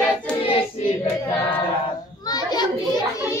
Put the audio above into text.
तू येशील का? माझ्या प्रीती.